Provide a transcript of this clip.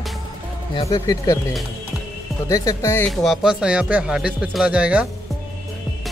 यहाँ पे फिट कर लिए हैं। तो देख सकते हैं एक वापस यहाँ पे हार्ड डिस्क पे चला जाएगा।